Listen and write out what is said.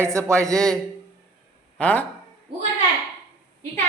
यायचं पाहिजे. हा. उघडदार इथं.